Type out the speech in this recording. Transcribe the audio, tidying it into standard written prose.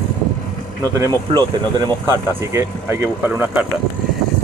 No tenemos plotes, no tenemos cartas, así que hay que buscar unas cartas.